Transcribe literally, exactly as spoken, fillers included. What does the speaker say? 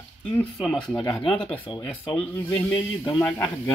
Inflamação da garganta, pessoal, é só um vermelhidão na garganta.